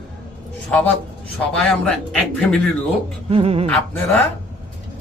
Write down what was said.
সবাই আমরা এক ফ্যামিলির লোক। আপনারা।